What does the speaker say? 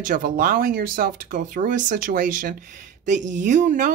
Of allowing yourself to go through a situation that you know.